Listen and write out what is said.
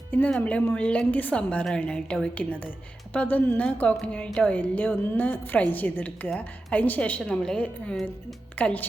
ഇന്ന് നമ്മൾ മുള്ളങ്കി സാമ്പാറാണ് കേട്ടോ വയ്ക്കുന്നത്. അപ്പോൾ അതൊന്ന് കോക്കനട്ട് ഓയിലിൽ ഒന്ന് ഫ്രൈ ചെയ്തെടുക്കുക. അതിന് ശേഷം നമ്മൾ.